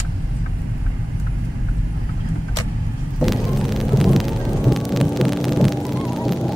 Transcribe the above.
(no speech)